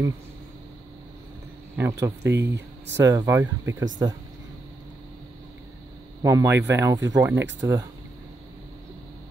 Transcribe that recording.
Out of the servo, because the one-way valve is right next to the